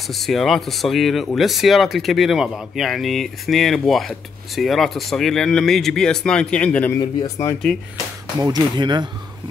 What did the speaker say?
السيارات الصغيرة وللسيارات الكبيرة مع بعض، يعني اثنين بواحد. سيارات الصغيرة لأنه لما يجي BS 90، عندنا من ال BS 90 موجود هنا.